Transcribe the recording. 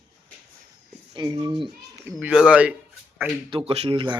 બીજો તો કશું.